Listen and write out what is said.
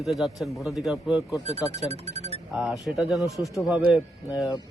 দিতে যাচ্ছেন, ভোটাধিকার প্রয়োগ করতে চাচ্ছেন, সেটা যেন সুষ্ঠুভাবে।